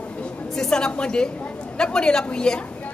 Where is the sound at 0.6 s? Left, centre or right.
Centre.